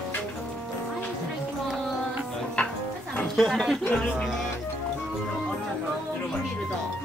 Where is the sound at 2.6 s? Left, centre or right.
Centre.